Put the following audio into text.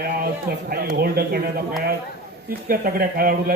प्रयास, खाली होल्ड करण्याचा प्रयास. इतक्या तगड्या खेळाडूला.